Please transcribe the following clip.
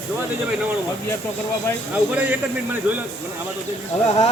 જોવા દેજે ભાઈ, 99. 1100 કરવા ભાઈ. આ ઉપર એક જ મિનિટ, મને જોઈ લો, મને આમાં તો. હવે.